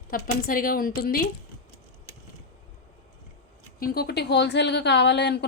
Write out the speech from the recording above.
తప్పనిసరిగా ఉంటుంది. ఇంకొకటి, హోల్సేల్గా కావాలి అనుకున్న.